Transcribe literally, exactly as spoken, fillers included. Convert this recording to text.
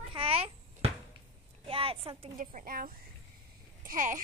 Okay. Yeah, it's something different now. Okay.